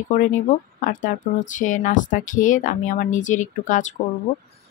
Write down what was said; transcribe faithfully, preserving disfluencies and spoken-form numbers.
করে নিব। আর তারপর হচ্ছে নাস্তা খেয়ে আমি আমার নিজের একটু কাজ করব।